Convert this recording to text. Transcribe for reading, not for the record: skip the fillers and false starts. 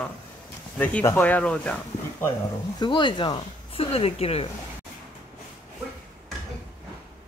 できた。一歩やろうじゃん。一歩やろう。すごいじゃん。すぐできるよ。